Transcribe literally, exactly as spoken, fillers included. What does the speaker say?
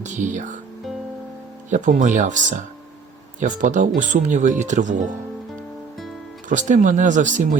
Діях. Я помилявся, я впадав у сумніви і тривогу. Прости мене за всі мої.